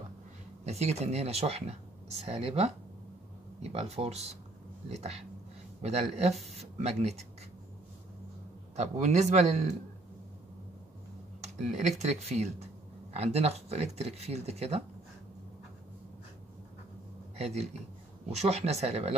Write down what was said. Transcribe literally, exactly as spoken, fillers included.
نتيجة ان هنا شحنة سالبة يبقى ال force لتحت، يبقى ده ال F magnetic. طب وبالنسبة لل ال electric field، عندنا خطوط electric field كده، ادي ال E وشحنة سالبة.